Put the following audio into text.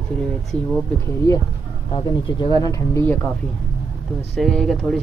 रेत सी वो बिखेरी है ताकि नीचे जगह ना ठंडी है काफ़ी, तो इससे ये कि थोड़ी।